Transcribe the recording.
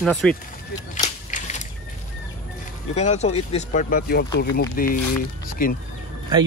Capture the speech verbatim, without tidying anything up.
Not sweet. You can also eat this part, but you have to remove the skin.